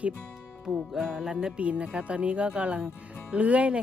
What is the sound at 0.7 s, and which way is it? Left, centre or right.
Music, centre.